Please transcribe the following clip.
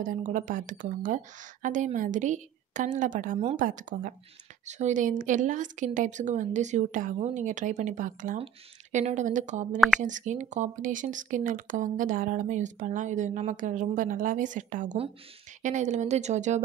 கூட பார்த்துக்கோங்க. அதே மாதிரி கண்ணில் படாமலும் பார்த்துக்கோங்க. ஸோ இது எல்லா ஸ்கின் டைப்ஸுக்கும் வந்து சூட் ஆகும். நீங்கள் ட்ரை பண்ணி பார்க்கலாம். என்னோடய வந்து காம்பினேஷன் ஸ்கின் இருக்கவங்க தாராளமாக யூஸ் பண்ணலாம். இது நமக்கு ரொம்ப நல்லாவே செட் ஆகும். ஏன்னா இதில் வந்து ஜொஜோபா.